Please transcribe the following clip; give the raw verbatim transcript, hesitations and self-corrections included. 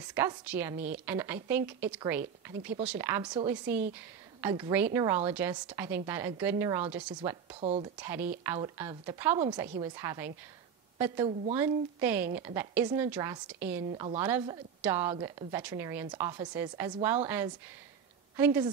Discuss G M E, and I think it's great. I think people should absolutely see a great neurologist. I think that a good neurologist is what pulled Teddy out of the problems that he was having. But the one thing that isn't addressed in a lot of dog veterinarians' offices, as well as I think this is